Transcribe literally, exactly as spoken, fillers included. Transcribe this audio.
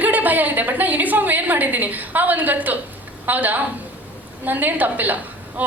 ಭಯ ಇದೆ, ಬಟ್ ನಾ ಯೂನಿಫಾರ್ಮ್ ವೇರ್ ಮಾಡಿದ್ದೀನಿ. ಆ ಒಂದು ಗೊತ್ತು, ಹೌದಾ, ನಂದೇನು ತಪ್ಪಿಲ್ಲ.